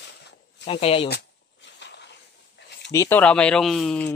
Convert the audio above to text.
Saan kaya yun? Dito raw mayroong.